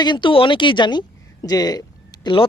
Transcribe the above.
কিন্তু অনেকেই জানি যে।